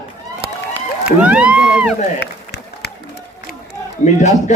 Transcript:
विशेष करायचा नाही. मी जास्त.